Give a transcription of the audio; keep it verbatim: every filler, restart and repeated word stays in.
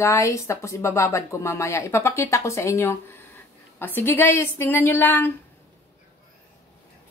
Guys, tapos ibababad ko mamaya. Ipapakita ko sa inyo. O, sige guys, tingnan nyo lang.